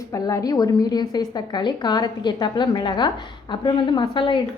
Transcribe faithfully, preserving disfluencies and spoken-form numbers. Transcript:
பல்லாரி, ஒரு medium size தக்காளி, காரத்துக்கு ஏற்றாப்புல மிளகாய், அப்புறம் வந்து மசாலா எடுத்து.